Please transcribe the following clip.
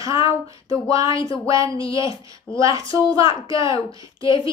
How, the why, the when, the if. Let all that go. Give